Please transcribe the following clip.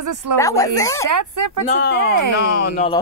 A slow That was it? That's it for today. No.